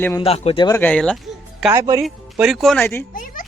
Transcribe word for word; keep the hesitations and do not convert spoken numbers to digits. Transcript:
म्हणून दाखवते बरं का याला. काय परी? परी कोण आहे ती?